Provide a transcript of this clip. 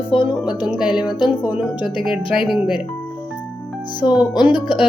Phone, ಮತ್ತೊಂದು ಕೈಯಲ್ಲಿ ಮತ್ತೊಂದು ಫೋನು, ಜೊತೆಗೆ ಡ್ರೈವಿಂಗ್ ಬೇರೆ. ಸೊ ಒಂದು.